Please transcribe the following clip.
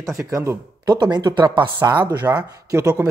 Tá ficando totalmente ultrapassado já, que eu tô começando.